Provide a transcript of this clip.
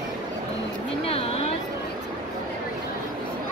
Yan na.